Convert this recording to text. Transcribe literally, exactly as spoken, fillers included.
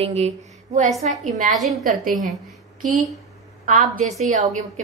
वो ऐसा इमेजिन करते हैं कि आप जैसे ही आओगे।